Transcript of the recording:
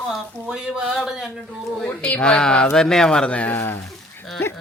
പോയി പാടെ ഞാൻ ടൂർ പോയി. ഊട്ടി. ആ, അതന്നെ ഞാൻ പറഞ്ഞേ. ആ.